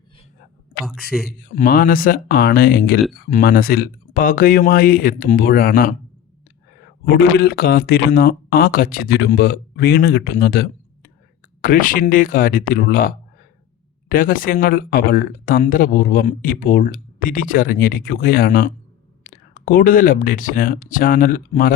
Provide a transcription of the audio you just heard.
പക്ഷേ മാനസ ആണ് എങ്കിൽ മനസ്സിൽ പകയുമായി എത്തുമ്പോഴാണ് ഒടുവിൽ കാത്തിരുന്ന ആ കച്ചിത്തുരുമ്പ് വീണ് കിട്ടുന്നത്. കൃഷിന്റെ കാര്യത്തിലുള്ള രഹസ്യങ്ങൾ അവൾ തന്ത്രപൂർവം ഇപ്പോൾ തിരിച്ചറിഞ്ഞിരിക്കുകയാണ്. കൂടുതൽ അപ്ഡേറ്റ്സിന് ചാനൽ.